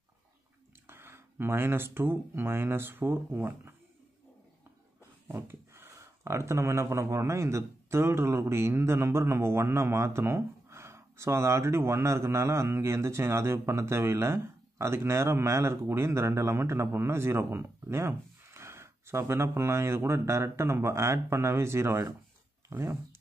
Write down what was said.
-2 -4 1. Okay, அடுத்து நம்ம என்ன பண்ண போகிறோம்னா இந்த தேர்ட் ரோவில் இருக்கக்கூடிய இந்த நம்பர் நம்ம ஒன்னாக மாற்றணும். ஸோ அது ஆல்ரெடி ஒன்னாக இருக்கிறனால அங்கே எந்த சேஞ்ச் அது பண்ண தேவையில்லை. அதுக்கு நேராக மேலே இருக்கக்கூடிய இந்த ரெண்டு எலமெண்ட் என்ன பண்ணணும்னா ஜீரோ பண்ணணும் இல்லையா? ஸோ அப்போ என்ன பண்ணலாம், இது கூட டேரெக்டாக நம்ம ஆட் பண்ணாவே ஜீரோ ஆகிடும் இல்லையா?